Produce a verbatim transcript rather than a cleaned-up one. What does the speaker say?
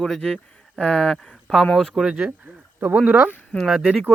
করেছে, farm house করেছে। তো বন্ধুরা, দেরি করে।